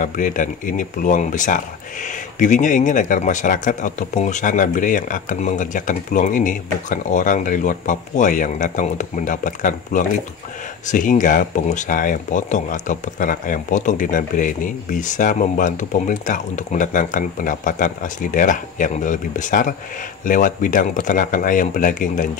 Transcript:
Nabire dan ini peluang besar. Dirinya ingin agar masyarakat atau pengusaha Nabire yang akan mengerjakan peluang ini bukan orang dari luar Papua yang datang untuk mendapatkan peluang itu. Sehingga pengusaha ayam potong atau peternak ayam potong di Nabire ini bisa membantu pemerintah untuk mendatangkan pendapatan asli daerah yang lebih besar lewat bidang peternakan ayam pedaging dan